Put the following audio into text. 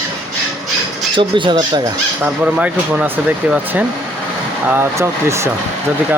24,000 টাকা। তারপরে মাইক্রোফোন আছে দেখতে পাচ্ছেন 3400। যদি।